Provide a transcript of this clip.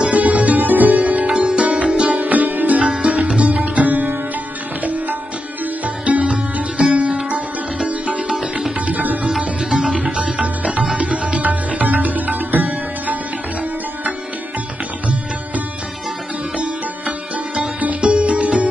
(no speech)